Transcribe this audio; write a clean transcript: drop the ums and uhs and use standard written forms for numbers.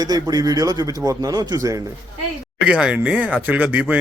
అయితే ఇప్పుడు ఈ వీడియోలో చూపించబోతున్నాను, చూసేయండి. హాయ్ అండి. యాక్చువల్గా దీపు.